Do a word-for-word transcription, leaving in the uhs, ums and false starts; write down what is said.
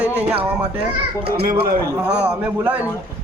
અહીંયા આવવા માટે. અમે બોલાવેલી. હા, અમે બોલાવેલી.